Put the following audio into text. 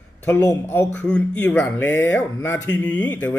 ถล่มเอาคืนอิหร่านแล้ว นาทีนี้ တဲဝ